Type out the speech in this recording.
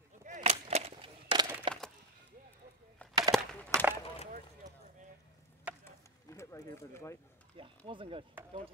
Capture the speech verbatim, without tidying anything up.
You hit right here, but it's right. Yeah, wasn't good. Don't.